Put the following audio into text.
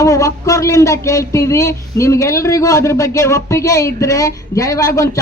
ಒಕ್ಕೊರ್ಲಿಂದ ಕೇಳ್ತೀವಿ. ನಿಮ್ಗೆಲ್ರಿಗೂ ಅದ್ರ ಬಗ್ಗೆ ಒಪ್ಪಿಗೆ ಇದ್ರೆ ಜಯವಾಗಿ ಒಂದು.